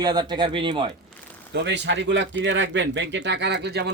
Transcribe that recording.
2000 টাকার বিনিময়। তবে এই শাড়িগুলা কিনে রাখবেন, ব্যাংকে টাকা রাখলে যেমন।